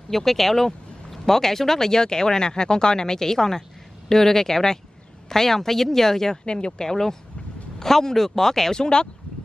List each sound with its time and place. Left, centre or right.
0.1 s speech: centre
6.4 s speech: left; by 8.7 s centre
8.7 s speech: left